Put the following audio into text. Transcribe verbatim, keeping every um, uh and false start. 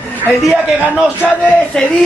El día que ganó Shade, ese día.